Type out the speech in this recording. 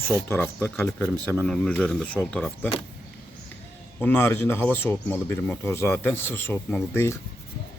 Sol tarafta. Kaliperimiz hemen onun üzerinde sol tarafta. Onun haricinde hava soğutmalı bir motor zaten. Sıvı soğutmalı değil.